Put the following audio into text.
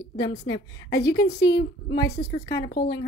them sniff. As you can see, my sister's kind of pulling her.